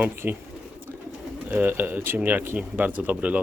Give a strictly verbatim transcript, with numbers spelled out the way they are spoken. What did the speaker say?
Gołąbki, e, e, ciemniaki, bardzo dobry lot.